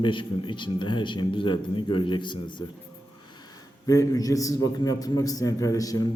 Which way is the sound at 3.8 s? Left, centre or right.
Centre.